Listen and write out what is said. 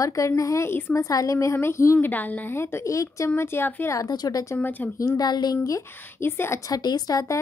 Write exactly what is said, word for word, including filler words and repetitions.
और करना है, इस मसाले में हमें हींग डालना है, तो एक चम्मच या फिर आधा छोटा चम्मच हम हींग डाल लेंगे, इससे अच्छा टेस्ट आता है।